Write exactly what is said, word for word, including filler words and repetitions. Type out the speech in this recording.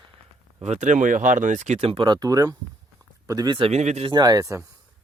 Витримує гарно низькі температури. Подивіться, він відрізняється.